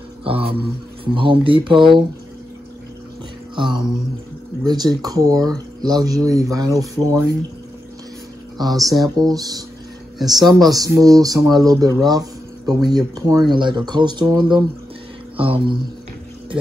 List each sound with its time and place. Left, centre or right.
0.2 s speech: right
3.5 s speech: centre
9.1 s speech: centre